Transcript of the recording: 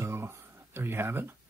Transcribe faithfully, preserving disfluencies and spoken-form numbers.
So there you have it.